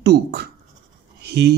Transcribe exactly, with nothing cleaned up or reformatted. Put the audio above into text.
Took. He.